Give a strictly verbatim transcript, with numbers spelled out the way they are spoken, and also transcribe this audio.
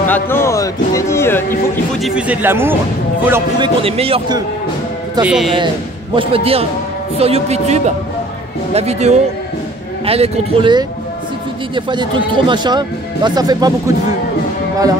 Maintenant, euh, tout est dit, euh, il faut, il faut diffuser de l'amour, il faut leur prouver qu'on est meilleur qu'eux. De toute façon, Et- eh, moi je peux te dire, sur YoupiTube, la vidéo, elle est contrôlée. Si tu dis des fois des trucs trop machin, bah ça fait pas beaucoup de vues. Voilà.